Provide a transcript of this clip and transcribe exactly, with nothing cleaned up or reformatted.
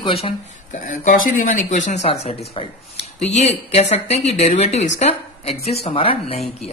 Equation, Cauchy Riemann equations are satisfied. तो ये कह सकते हैं कि डेरिवेटिव इसका एग्जिस्ट हमारा नहीं किया।